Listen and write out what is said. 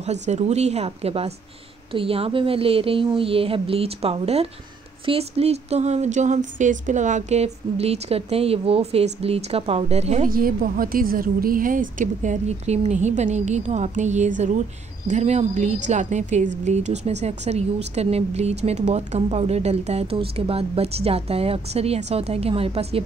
बहुत ज़रूरी है आपके पास। तो यहाँ पे मैं ले रही हूँ, ये है bleach powder. Face bleach तो हम फेस पे लगा के ब्लीच करते हैं, ये वो फेस ब्लीच का पाउडर है। ये बहुत ही ज़रूरी है, इसके बगैर ये क्रीम नहीं बनेगी। तो आपने ये ज़रूर, घर में हम ब्लीच लाते हैं फेस ब्लीच, उसमें से अक्सर यूज़ करने ब्लीच में तो बहुत कम पाउडर डलता है, तो उसके बाद बच जाता है। अक्सर ही ऐसा होता है कि हमारे पास ये।